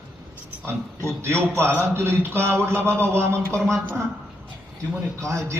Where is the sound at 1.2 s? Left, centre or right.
Right.